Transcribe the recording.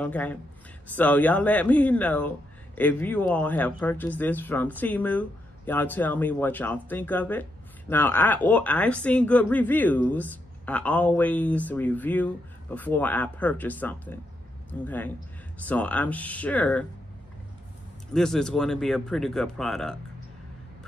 Okay, so y'all let me know if you all have purchased this from Temu. Y'all tell me what y'all think of it. Now, I've seen good reviews. I always review before I purchase something. Okay, so I'm sure this is going to be a pretty good product.